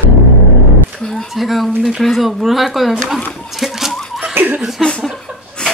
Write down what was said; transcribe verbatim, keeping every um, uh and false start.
그 제가 오늘 그래서 뭘 할 거냐면 제가.